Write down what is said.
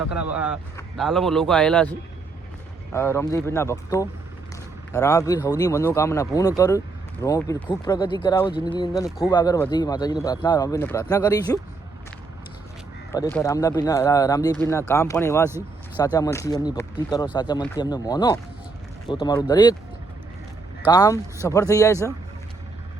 ડાલામાં લોકો આવેલા છે, રામદેવપીરના ભક્તો. રામાપીર હવની મનોકામના પૂર્ણ કર, રામાપીર ખૂબ પ્રગતિ કરાવો જિંદગીની અંદર, ખૂબ આગળ વધી માતાજીની પ્રાર્થના, રામપીરને પ્રાર્થના કરીશું. ખરેખર રામદેવ પીરના કામ પણ એવા છે. સાચા મનથી એમની ભક્તિ કરો, સાચા મનથી એમને મોનો તો તમારું દરેક કામ સફળ થઈ જાય છે.